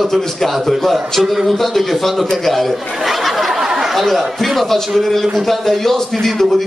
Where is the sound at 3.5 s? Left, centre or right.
Centre.